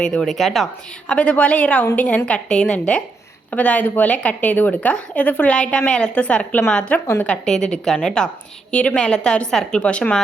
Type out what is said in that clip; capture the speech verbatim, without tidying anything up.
ചെയ്ത് കൊടുക്കുക കേട്ടോ. അപ്പോൾ ഇതുപോലെ ഈ റൗണ്ട് ഞാൻ കട്ട് ചെയ്യുന്നുണ്ട്. അപ്പോൾ ഇതാ ഇതുപോലെ കട്ട് ചെയ്ത് കൊടുക്കുക. ഇത് ഫുള്ളായിട്ട് ആ മേലത്തെ സർക്കിൾ മാത്രം ഒന്ന് കട്ട് ചെയ്തെടുക്കുകയാണ് കേട്ടോ. ഈ ഒരു മേലത്തെ ആ ഒരു സർക്കിൾ പോർഷൻ.